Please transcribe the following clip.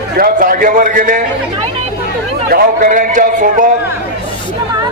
त्या जागेवर गेले, गावकऱ्यांच्या सोबत.